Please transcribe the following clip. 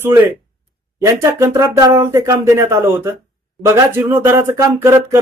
सुळे यांच्या कंत्राटदाराला ते काम देण्यात आलं होतं. बघा, जीर्णोद्धाराचं काम करत करत.